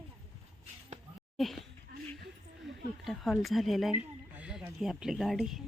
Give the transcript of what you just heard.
इकडं हॉल झालेला आहे. ही आपली गाडी.